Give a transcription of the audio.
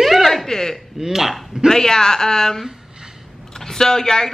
She liked it. Mwah. But yeah, so y'all.